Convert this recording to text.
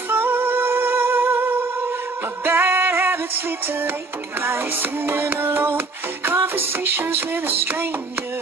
My bad habits lead to late nights sitting alone, conversations with a stranger.